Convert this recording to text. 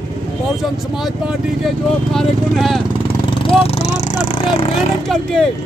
Bahujan Samaj party के जो कारकुन हैं वो काम करके, मेहनत करके।